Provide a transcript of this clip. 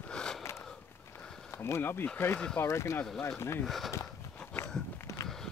I'll be crazy if I recognize the last name.